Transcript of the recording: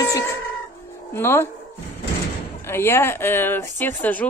Но я всех сажу.